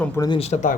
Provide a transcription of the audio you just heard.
সম্পূর্ণ জিনিসটা থাকবো।